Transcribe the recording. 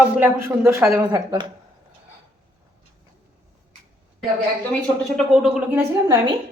সবগুলো এখন সুন্দর সাজানো থাকলো। একদমই ছোট্ট ছোট্ট কৌটোগুলো কিনেছিলাম না আমি।